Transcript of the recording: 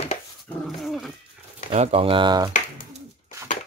Đó, còn.